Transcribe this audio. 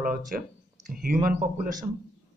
বলা হচ্ছে human population.